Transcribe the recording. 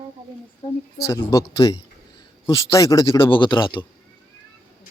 खाली नुसतं निघतोय. चल बघतोय, नुसता इकडे तिकडे बघत राहतो.